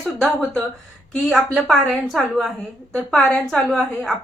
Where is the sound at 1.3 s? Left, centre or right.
Centre.